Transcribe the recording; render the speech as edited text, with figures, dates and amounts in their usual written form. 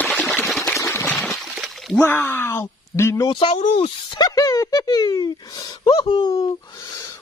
Wow, dinosaurus. Wuhu.